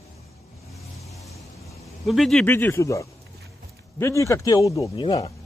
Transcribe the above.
Ну беги, беги сюда. Беги, как тебе удобнее, на.